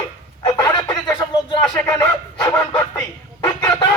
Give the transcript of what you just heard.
বাইরের থেকে যেসব লোকজন আসে এখানে সেবন করতে, বিক্রেতা।